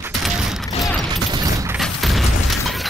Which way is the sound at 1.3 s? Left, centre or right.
Centre.